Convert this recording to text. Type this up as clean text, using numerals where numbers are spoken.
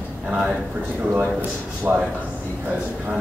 And I particularly like this slide because it kind